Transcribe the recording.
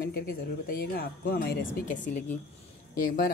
Comment करके ज़रूर बताइएगा आपको हमारी रेसिपी कैसी लगी। एक बार।